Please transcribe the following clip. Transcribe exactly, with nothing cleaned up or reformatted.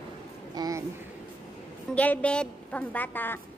Yan. Single bed, pambata.